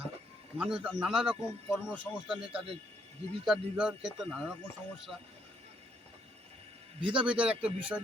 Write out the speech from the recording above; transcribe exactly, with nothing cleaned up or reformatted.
মানুষ নানা রকম কর্মসংস্থানে তাদের জীবিকা নির্বাহের ক্ষেত্রে নানা রকম সমস্যা, ভেদাভেদের একটা বিষয়।